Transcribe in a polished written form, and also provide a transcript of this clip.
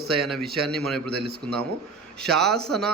వస్తాయన్న విషయాన్ని మనం ఇప్పుడు తెలుసుకుందాము. శాసన.